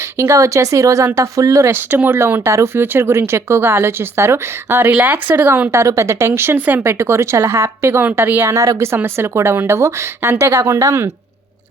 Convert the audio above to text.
ఇంకా వచ్చేసి ఈ రోజు అంతా ఫుల్ రెస్ట్ మూడ్లో ఉంటారు. ఫ్యూచర్ గురించి ఎక్కువగా ఆలోచిస్తారు. రిలాక్స్డ్గా ఉంటారు. పెద్ద టెన్షన్స్ ఏం పెట్టుకోరు. చాలా హ్యాపీగా ఉంటారు. ఏ అనారోగ్య సమస్యలు కూడా ఉండవు. అంతేకాకుండా.